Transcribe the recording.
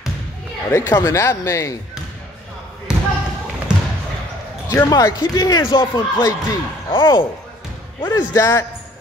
Oh, they coming at Maine. Jeremiah, keep your hands off and play D. Oh, what is that?